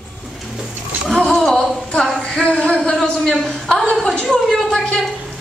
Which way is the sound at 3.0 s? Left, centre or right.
Centre.